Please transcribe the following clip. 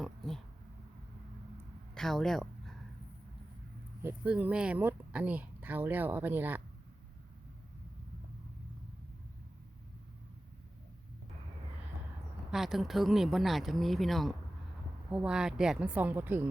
นี่ เฒ่าแล้ว เห็ดผึ้งแม่มด อันนี้เฒ่าแล้ว เอาไปนี่ละ ป่าเทิงๆ นี่บ่น่าจะมีพี่น้อง เพราะว่าแดดมันส่องบ่ถึง